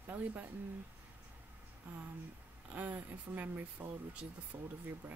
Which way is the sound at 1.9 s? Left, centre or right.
Right.